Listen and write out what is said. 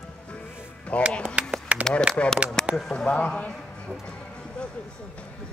Oh, not a problem. Triple bar.